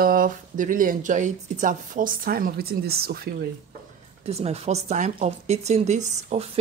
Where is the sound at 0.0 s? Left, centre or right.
Right.